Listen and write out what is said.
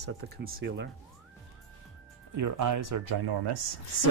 Set the concealer. Your eyes are ginormous.